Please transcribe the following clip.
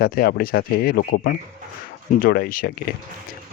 આપણી સાથે એ લોકો પણ જોડાઈ શકે.